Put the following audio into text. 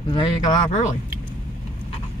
The lady got off early.